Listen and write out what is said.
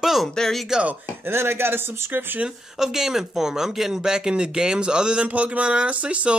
Boom, there you go. And then I got a subscription of Game Informer. I'm getting back into games other than Pokemon, honestly, so